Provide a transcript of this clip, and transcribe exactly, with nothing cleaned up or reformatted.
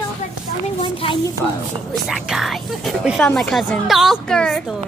But it's only one time you can use it. Who's that guy? We found my cousin. Stalker.